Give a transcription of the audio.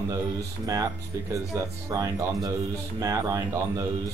Those maps, because that's grind on those map, grind on those.